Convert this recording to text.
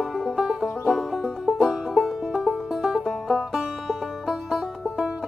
(no speech)